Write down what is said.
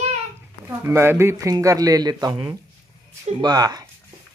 मैं भी फिंगर ले लेता हूँ। वाह।